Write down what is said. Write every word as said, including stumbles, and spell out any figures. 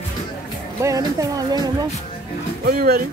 Boy, I've been telling you, Are you ready?